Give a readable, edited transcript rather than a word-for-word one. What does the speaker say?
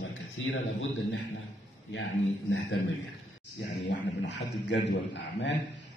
كثيرة لابد ان إحنا يعني نهتم بها. يعني وإحنا بنحدد جدول أعمال.